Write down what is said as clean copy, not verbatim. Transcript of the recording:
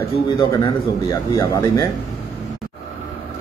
အကျိုးပေးသောဂဏန်းတစ်စုံတရာတွေ့ရပါလိမ့်မယ်။